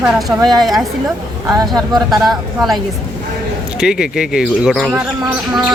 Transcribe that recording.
তারা সবাই আইছিল, আর আসার পরে তারা পালাই গেছে। কে কে কে কে এই ঘটনা? আমার মামা।